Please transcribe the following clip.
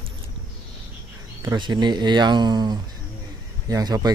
Terus ini Eyang siapa?